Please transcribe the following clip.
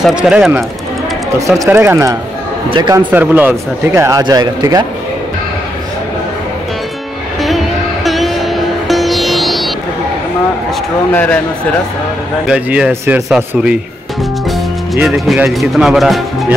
Search करेगा ना तो सर्च करेगा ना जयकांत सर ब्लॉग्स, ठीक है, आ जाएगा, ठीक है। कितना स्ट्रॉन्ग है राइनोसेरस। और गाइस ये है शेरशाह सूरी, ये देखिए गाइस कितना बड़ा।